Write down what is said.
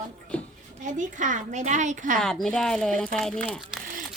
และที่ขาดไม่ได้ค่ะ ขาดไม่ได้เลยนะคะไอ้เนี่ย